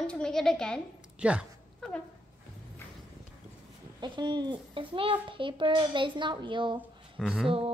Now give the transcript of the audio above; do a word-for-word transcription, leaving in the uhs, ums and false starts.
Want to make it again? Yeah. Okay. I can. It's made of paper, but it's not real. Mm-hmm. So.